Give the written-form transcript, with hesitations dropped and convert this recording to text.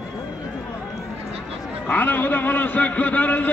Qani, xudo xolasa ko'tarildi.